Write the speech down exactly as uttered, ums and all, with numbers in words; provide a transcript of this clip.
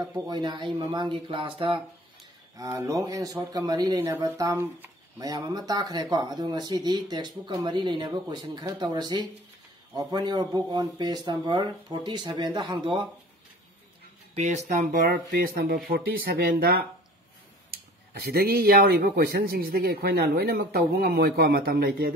ꯑꯣꯏꯅ ꯑꯩ ꯃꯃꯥꯡꯒꯤ ꯀ꯭ꯂꯥꯁꯇ ꯂꯣꯡ ꯑꯦꯟ ꯁꯣꯔꯠꯀ ꯃꯔꯤ ꯂꯩꯅꯕ ꯇꯥꯝ ꯃꯌꯥꯝ ꯑꯃ ꯇꯥꯛꯈ꯭ꯔꯦꯀꯣ꯫ ꯑꯗꯣ ꯉꯁꯤꯗꯤ ꯇꯦꯛꯁꯕꯨꯛꯀ ꯃꯔꯤ ꯂꯩꯅꯕ ꯀꯣꯏꯁꯟ ꯈꯔ ꯇꯧꯔꯁꯤ꯫ Open your book on page number forty ꯁꯚꯦꯟꯗ ꯍꯥꯡꯗꯣꯛꯑꯣ꯫ Page number page number forty ꯁꯚꯦꯟꯗ ꯑꯁꯤꯗꯒꯤ ꯌꯥꯎꯔꯤꯕ ꯀꯣꯏꯁꯟꯁꯤꯡꯁꯤꯗꯒꯤ ꯑꯩꯈꯣꯏꯅ ꯂꯣꯏꯅꯃꯛ ꯇꯧꯕ ꯉꯝꯃꯣꯏꯀꯣ, ꯃꯇꯝ ꯂꯩꯇꯦ꯫